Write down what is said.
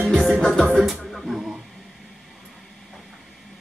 No.